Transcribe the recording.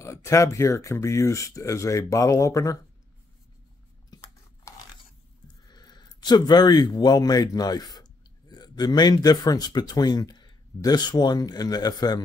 Tab here can be used as a bottle opener. It's a very well-made knife. The main difference between this one and the FM